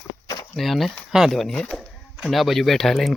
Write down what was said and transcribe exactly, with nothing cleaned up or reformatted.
અને આને હાંધવાની છે. અને આ બાજુ બેઠા લઈને.